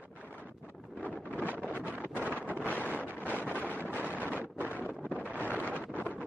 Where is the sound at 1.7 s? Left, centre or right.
Right.